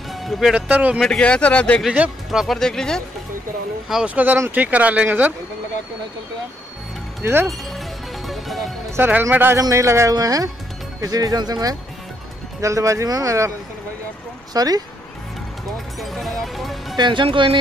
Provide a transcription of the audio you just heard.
UP 78 वो मिट गया है सर, आप देख लीजिए, प्रॉपर देख लीजिए। हाँ, उसको सर हम ठीक करा लेंगे सर। हेलमेट लगा क्यों नहीं चलते आप? जी sir. Sir helmet आज हम नहीं लगाए हुए हैं किसी रीजन से, मैं जल्दबाजी में मेरा। टेंशन भाई आपको? सॉरी? कौन सी टेंशन है आपको? टेंशन कोई नहीं।